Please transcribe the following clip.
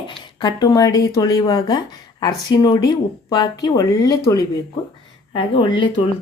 ಕಟ್ಟು ಮಾಡಿ ತೊಳೆಯುವಾಗ ಅರಶಿನ ಹುಡಿ ಉಪ್ಪಾಕಿ ಒಳ್ಳೆ ತೊಳಿಬೇಕು. ಹಾಗೆ ಒಳ್ಳೆ ತೊಳೆದು.